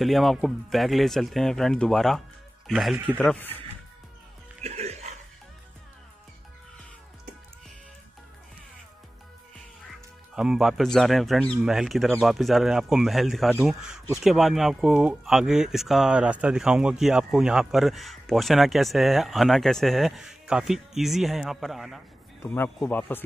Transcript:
चलिए हम आपको बैग ले चलते हैं फ्रेंड दोबारा महल की तरफ। हम वापस जा रहे हैं फ्रेंड, महल की तरफ वापस जा रहे हैं। आपको महल दिखा दूं, उसके बाद मैं आपको आगे इसका रास्ता दिखाऊंगा कि आपको यहाँ पर पहुँचना कैसे है, आना कैसे है। काफ़ी इजी है यहाँ पर आना। तो मैं आपको वापस।